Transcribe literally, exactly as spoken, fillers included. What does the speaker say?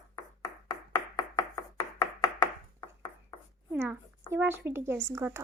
No, i wasz wilk jest gotowy.